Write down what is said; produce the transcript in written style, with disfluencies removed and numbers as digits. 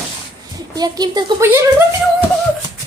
Y aquí estás, compañeros, rápido.